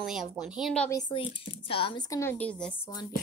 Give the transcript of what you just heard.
Only have one hand, obviously, so I'm just gonna do this one.